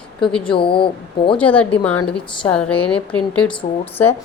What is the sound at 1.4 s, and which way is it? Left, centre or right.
A woman's voice, centre.